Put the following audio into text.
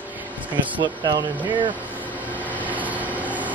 It's going to slip down in here.